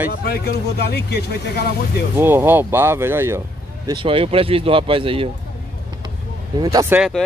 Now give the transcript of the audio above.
Fala pra ele que eu não vou dar nem queixa, vai entregar na mão de Deus. Vou roubar, velho, aí, ó. Deixou aí o prejuízo do rapaz aí, ó. Tá certo, é.